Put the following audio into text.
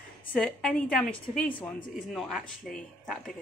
So any damage to these ones is not actually that big a